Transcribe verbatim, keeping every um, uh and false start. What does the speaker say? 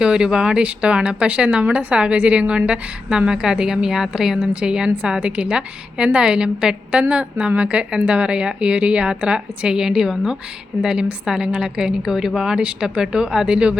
ഒരുപാട് ഇഷ്ടമാണ്. പക്ഷേ നമ്മുടെ സാഹചര്യം കൊണ്ട് നമുക്കധികം യാത്രയൊന്നും ചെയ്യാൻ സാധിക്കില്ല. എന്തായാലും പെട്ടെന്ന് നമുക്ക് എന്താ പറയുക, ഈ ഒരു യാത്ര ചെയ്യേണ്ടി വന്നു. എന്തായാലും സ്ഥലങ്ങളൊക്കെ എനിക്ക് ഒരുപാട് ഇഷ്ടപ്പെട്ടു. അതിലുപരി.